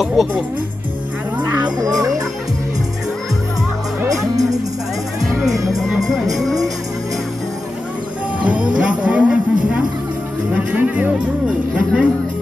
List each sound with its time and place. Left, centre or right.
0.0 s speech: centre
1.6 s music: right
4.1 s music: right
5.8 s speech: centre
8.4 s music: centre
10.5 s speech: centre